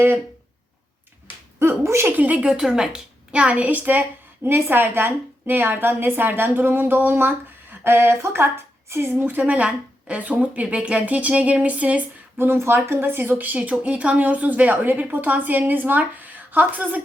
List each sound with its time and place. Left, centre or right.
1.5 s speech: right
2.0 s a woman's voice: right
2.6 s a woman's voice: centre; by 4.0 s right
4.4 s a woman's voice: right
9.4 s a woman's voice: right
12.4 s a woman's voice: right
13.6 s a woman's voice: right